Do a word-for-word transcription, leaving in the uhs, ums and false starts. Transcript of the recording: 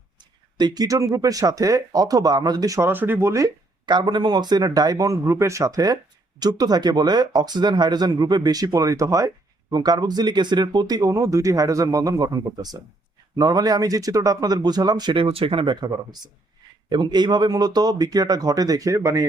তো এই কিটোন গ্রুপের সাথে, অথবা আমরা যদি সরাসরি বলি কার্বন এবং অক্সিজেনের ডাইবন্ড গ্রুপের সাথে যুক্ত থাকে বলে অক্সিজেন হাইড্রোজেন গ্রুপে বেশি পোলারিত হয় এবং কার্বক্সিলিক অ্যাসিডের প্রতি অণু দুইটি হাইড্রোজেন বন্ধন গঠন করতেছে। নর্মালি আমি যে চিত্রটা আপনাদের বুঝালাম সেটাই হচ্ছে এখানে ব্যাখ্যা করা হয়েছে। এবং এইভাবে মূলত বিক্রিয়াটা ঘটে দেখে মানে।